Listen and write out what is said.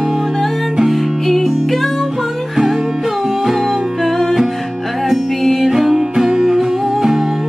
Ikaw ang hantungan at bilang tanong.